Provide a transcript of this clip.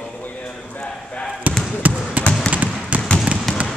All the way down and back, backwards.